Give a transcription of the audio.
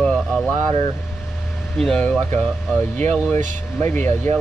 A lighter, you know, like a yellowish, maybe a yellow.